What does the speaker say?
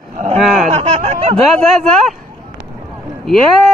हा, जा जा जा ये.